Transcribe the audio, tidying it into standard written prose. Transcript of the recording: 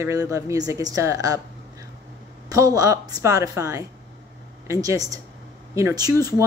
I really love music, is to pull up Spotify and just, you know, choose one.